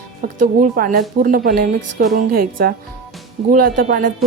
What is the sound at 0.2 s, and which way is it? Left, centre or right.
A woman's voice, right.